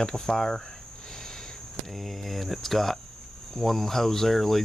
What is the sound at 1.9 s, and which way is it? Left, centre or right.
Speech, centre.